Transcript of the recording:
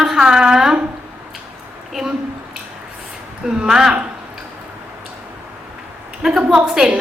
นะคะ อิ่ม อิ่มมาก แล้วก็พวกเส้น